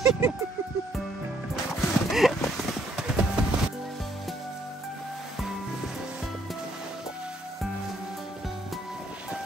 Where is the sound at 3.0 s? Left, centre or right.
Centre.